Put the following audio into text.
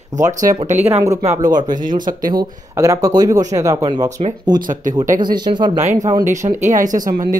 WhatsApp और Telegram group में आप लोग और से जुड़ सकते हो। अगर आपका कोई भी क्वेश्चन है तो आप कमेंट बॉक्स में पूछ सकते हो। Tech assistant for blind foundation AI से संबंधित।